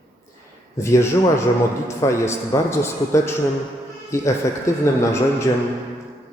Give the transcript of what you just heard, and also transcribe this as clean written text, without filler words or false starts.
Wierzyła, że modlitwa jest bardzo skutecznym i efektywnym narzędziem.